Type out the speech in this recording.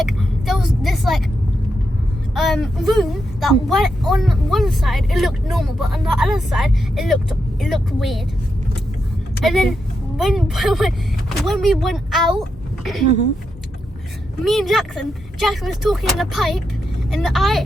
There was this like room that went on one side it looked normal, but on the other side it looked weird. And then when we went out, me and Jackson was talking in a pipe, and I.